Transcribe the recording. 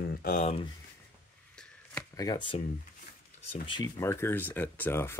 I got some cheap markers at